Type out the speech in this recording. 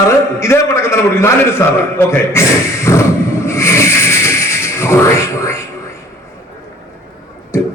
ഇതേ പടക്കം തന്നെ പൊട്ടിക്കും. നാലിന് സാറ്. ഓക്കെ.